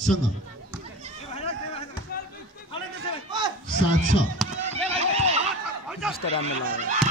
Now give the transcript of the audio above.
सँग 7-6। बिस्तारै राम्रो लाग्यो।